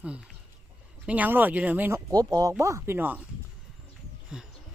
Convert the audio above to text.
แม่นหยังลอยอยู่เนี่ย แม่นกบออกบ่พี่น้อง